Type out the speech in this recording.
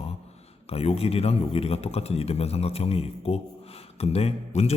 그러니까 요 길이랑 요 길이가 똑같은 이등변 삼각형이 있고, 근데 문제.